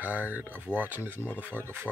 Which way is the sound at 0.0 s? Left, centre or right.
Right.